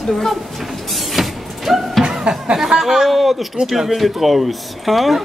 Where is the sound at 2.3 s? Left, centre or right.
Right.